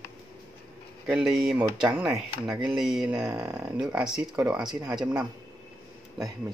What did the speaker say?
Cái ly màu trắng này là cái ly là nước axit có độ axit 2.5. Đây mình.